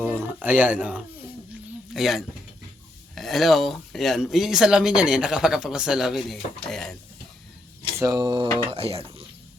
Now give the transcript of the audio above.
Ayan, oh. Ayan. Hello. Ayan. Yung salamin yan eh. Nakaharap ako sa salamin eh. Ayan. So, ayan.